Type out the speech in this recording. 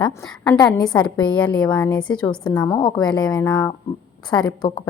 అంటే అన్నీ సరిపోయా లేవా అనేసి చూస్తున్నాము. ఒకవేళ ఏమైనా సరిపోకపోతే.